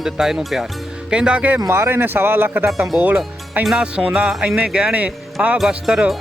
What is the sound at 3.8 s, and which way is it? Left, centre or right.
Speech, right.